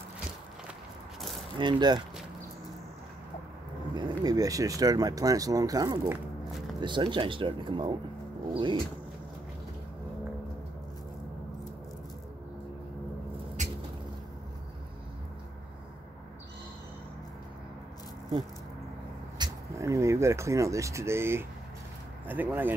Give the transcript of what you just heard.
And I think maybe I should have started my plants a long time ago. The sunshine's starting to come out. Holy. Huh. Anyway, we've got to clean out this today. I think what I'm going to